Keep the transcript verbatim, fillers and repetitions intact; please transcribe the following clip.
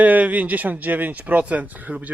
dziewięćdziesiąt dziewięć procent lub